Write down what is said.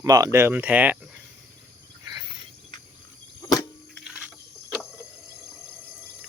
เบาะเดิมแท้